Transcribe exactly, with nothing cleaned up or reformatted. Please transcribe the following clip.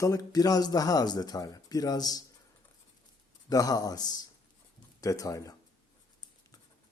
Biraz daha az detaylı. Biraz daha az detaylı.